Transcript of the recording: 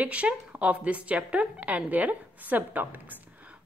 Of this chapter and their subtopics.